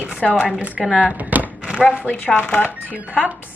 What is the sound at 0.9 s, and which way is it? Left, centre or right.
Speech, right.